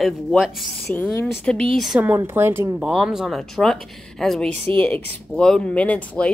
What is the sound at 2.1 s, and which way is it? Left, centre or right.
Speech, right.